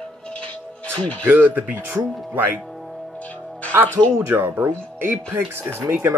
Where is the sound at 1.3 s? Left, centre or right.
Right.